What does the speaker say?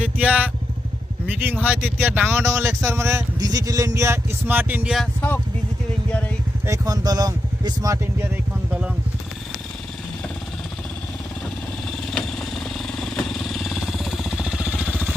যেতিয়া মিটিং হয় তেতিয়া ডাঙৰ ডাঙৰ লেকচাৰ মাৰে, digital India, smart India. চাওক ডিজিটেল ইণ্ডিয়াৰ এইখন দলং, স্মাৰ্ট ইণ্ডিয়াৰ এইখন দলং।